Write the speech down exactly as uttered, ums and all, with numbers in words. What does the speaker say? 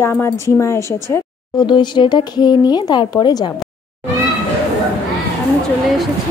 আমার ঝিমা এসেছে, তো দই চিড়েটা খেয়ে নিয়ে তারপরে যাব। আমি চলে এসেছি।